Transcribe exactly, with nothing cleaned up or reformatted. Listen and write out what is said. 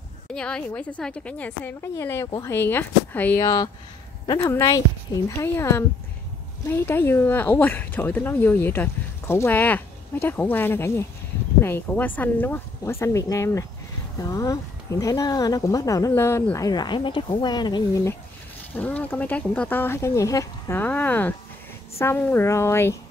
Cả nhà ơi, Hiền quay sơ sơ cho cả nhà xem cái dây leo của Hiền á. Thì uh, đến hôm nay Hiền thấy uh, mấy trái dưa, ủa quên, trời ơi, tính nói dưa gì vậy trời, khổ qua, mấy trái khổ qua nè cả nhà. Cái này khổ qua xanh đúng không? Khổ qua xanh Việt Nam nè. Đó, Hiền thấy nó nó cũng bắt đầu nó lên lại rải mấy trái khổ qua nè cả nhà nhìn nè. Đó, có mấy trái cũng to to hết cả nhà ha. Đó, xong rồi.